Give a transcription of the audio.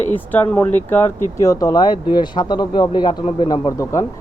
Eastern মল্লিকার তৃতীয় তলায় 2-97/98 নম্বর দোকান।